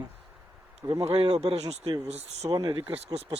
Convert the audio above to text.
Вимагає обережності в застосуванні лікарського.